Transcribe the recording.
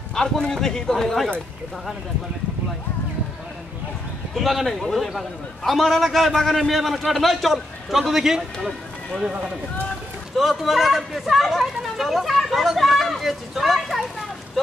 আর কোন দিন দেখি তোদের এলাকায়? বাগানে দেখলাম একটা পোলাই। কোন বাগানে? আমার এলাকায় বাগানে মেয়ে মানুষ নাই। চল চল তো দেখি। চলো, তোমাকে আমি পেয়েছি, চলো চলো চলো, তোমাকে আমি পেয়েছি, চলো।